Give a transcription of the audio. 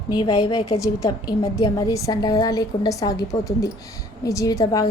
మీ వైవాహిక జీవితం ఈ మధ్య మరీ సరదా లేకుండా సాగిపోతుంది. మీ జీవిత.